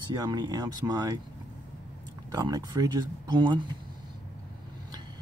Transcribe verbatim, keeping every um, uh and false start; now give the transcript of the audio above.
See how many amps my Dominic fridge is pulling.